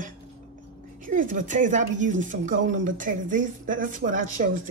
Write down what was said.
Here's the potatoes. I'll be using some golden potatoes. That's what I chose.